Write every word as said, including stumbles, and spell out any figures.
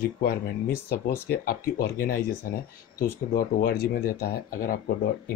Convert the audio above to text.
Requirement. Means suppose के आपकी organisation है तो उसको dot O R G में देता है, अगर आपको डॉट।